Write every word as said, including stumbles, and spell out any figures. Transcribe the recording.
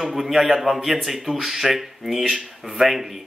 Ciągu dnia jadłam więcej tłuszczy niż węgli.